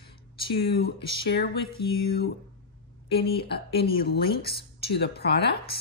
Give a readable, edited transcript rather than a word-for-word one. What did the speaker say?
to share with you any links to the products.